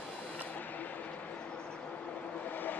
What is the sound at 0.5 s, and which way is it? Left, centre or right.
Vehicle, left.